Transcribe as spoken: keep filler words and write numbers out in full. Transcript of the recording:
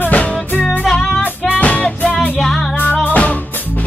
くだけじゃ嫌だろう。